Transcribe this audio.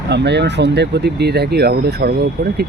আমরা যেমন সন্ধ্যায় প্রদীপ দিয়ে থাকি বাবুরে সরবরাহ করে, ঠিক।